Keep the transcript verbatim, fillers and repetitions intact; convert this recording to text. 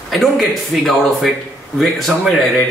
I don't get fig out of it. Somewhere I read.